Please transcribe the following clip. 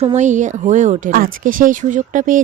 সময়ই হয়ে ওঠে না। আজকে সেই সুযোগটা পেয়ে।